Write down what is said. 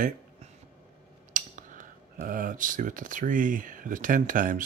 Let's see what the 10 times.